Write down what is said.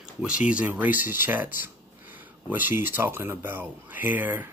Where she's in racist chats, where she's talking about hair.